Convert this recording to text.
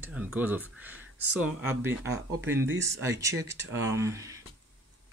And goes off. So I opened this, I checked.